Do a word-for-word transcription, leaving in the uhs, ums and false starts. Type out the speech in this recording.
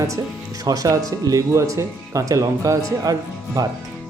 আছে শসা আছে, লেবু আছে, কাঁচা লঙ্কা আছে আর ভাত।